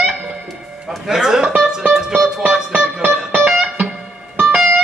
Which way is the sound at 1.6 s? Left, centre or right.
Centre.